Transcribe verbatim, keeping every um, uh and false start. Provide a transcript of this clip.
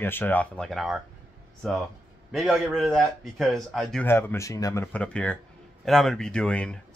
Gonna shut it off in like an hour. So maybe I'll get rid of that because I do have a machine I'm gonna put up here and I'm gonna be doing